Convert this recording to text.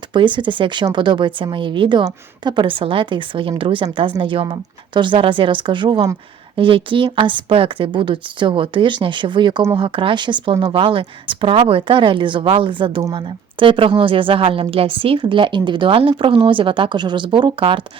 Підписуйтеся, якщо вам подобається моє відео, та пересилайте їх своїм друзям та знайомим. Тож зараз я розкажу вам, які аспекти будуть цього тижня, щоб ви якомога краще спланували справи та реалізували задумане. Цей прогноз є загальним для всіх, для індивідуальних прогнозів, а також розбору карт.